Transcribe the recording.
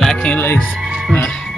I can't lace.